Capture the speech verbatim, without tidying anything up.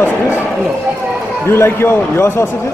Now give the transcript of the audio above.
Sausages? No. Do you like your, your sausages?